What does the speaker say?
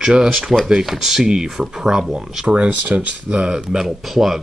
Just what they could see for problems. For instance, the metal plug.